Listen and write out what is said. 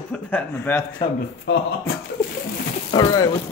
Put that in the bathtub to thaw. All right, what's